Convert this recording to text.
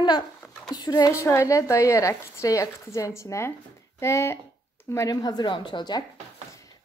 Şuraya şöyle dayayarak filtreyi akıtacağım içine. Ve umarım hazır olmuş olacak.